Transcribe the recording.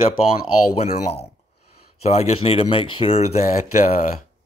Up on all winter long. So I just need to make sure that